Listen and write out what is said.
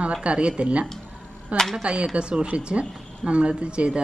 അവർക്കറിയത്തില്ല. അപ്പോൾ നല്ല കൈയൊക്കെ സൂക്ഷിച്ച് നമ്മളിത് ചെയ്താൽ.